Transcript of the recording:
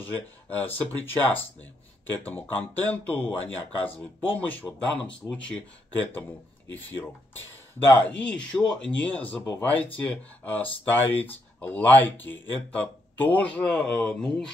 Же сопричастны к этому контенту, они оказывают помощь, вот в данном случае к этому эфиру. Да, и еще не забывайте ставить лайки. Это тоже нужно.